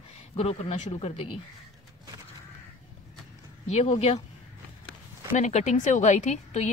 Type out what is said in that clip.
Grow करना शुरू कर देगी। ये हो गया, मैंने कटिंग से उगाई थी तो ये।